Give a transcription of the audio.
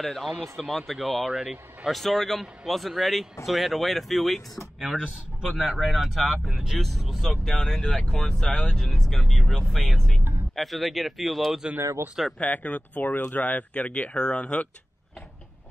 Almost a month ago already. Our sorghum wasn't ready, so we had to wait a few weeks, and we're just putting that right on top, and the juices will soak down into that corn silage, and it's gonna be real fancy. After they get a few loads in there, we'll start packing with the four-wheel drive. Gotta get her unhooked.